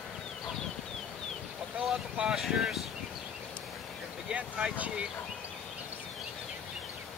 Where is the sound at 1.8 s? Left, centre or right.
Centre.